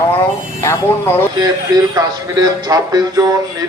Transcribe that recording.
এমন 9 এপ্রিল কাশ্মীরের 26 জন।